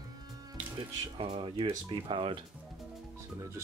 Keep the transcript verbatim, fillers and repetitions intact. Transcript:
which are U S B powered, so they're just